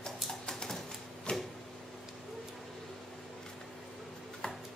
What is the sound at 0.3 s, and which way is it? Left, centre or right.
Typewriter, centre.